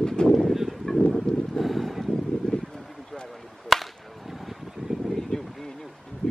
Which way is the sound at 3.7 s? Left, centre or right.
Centre.